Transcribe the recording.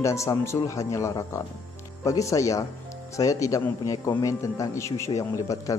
Dan Syamsul hanyalah rakan. Bagi saya, saya tidak mempunyai komen tentang isu-isu yang melibatkan.